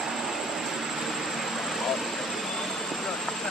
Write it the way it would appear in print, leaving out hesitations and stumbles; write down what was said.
(no speech)